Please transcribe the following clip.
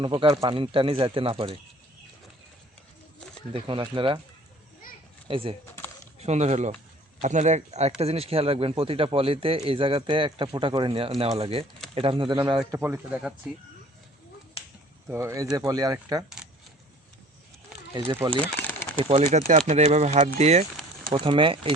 কোনো প্রকার পানি টানি যাইতে না পারে। দেখুন আপনারা, এই যে সুন্দর হলো। আপনারা আরেকটা জিনিস খেয়াল রাখবেন, প্রতিটা পলিতে এই জায়গাতে একটা ফোঁটা করে নেওয়া লাগে। এটা আপনাদের আমি আরেকটা পলিতে দেখাচ্ছি। তো এই যে পলি আরেকটা, এই যে পলি, এই পলিটাতে আপনারা এইভাবে হাত দিয়ে প্রথমে এই